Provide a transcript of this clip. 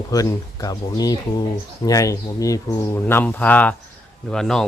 เพิ่นก็บ่มีผู้ใหญ่บ่มีผู้นำพาหรือว่าน้อง